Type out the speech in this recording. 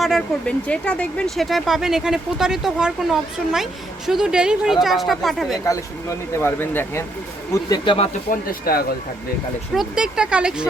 Order করবেন, যেটা দেখবেন সেটাই পাবেন। এখানে প্রতারিত হওয়ার কোনো অপশন নাই, শুধু ডেলিভারি চার্জটা পাঠাবেন। কালেকশনগুলো নিতে পারবেন। দেখেন প্রত্যেকটা মাত্র 50 টাকা করে থাকবে কালেকশন। প্রত্যেকটা কালেকশন।